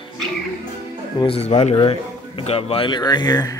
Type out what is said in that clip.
Who is this, Violet, right? We got Violet right here.